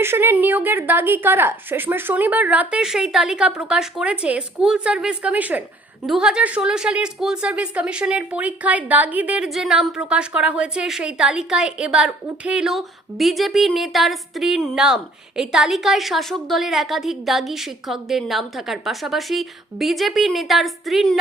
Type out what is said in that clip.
কমিশনের নিয়োগের দাগি কারা? শেষমেশ শনিবার রাতে সেই তালিকা প্রকাশ করেছে school service commission. 2016 সালের স্কুল সার্ভিস কমিশনের পরীক্ষায় দাগিদের যে নাম প্রকাশ করা হয়েছে, সেই তালিকায় এবার উঠে এলো বিজেপি নেতার স্ত্রীর নাম। এই তালিকায় শাসক দলের একাধিক দাগি শিক্ষকদের নাম থাকার পাশাপাশি বিজেপি নেতার স্ত্রীর।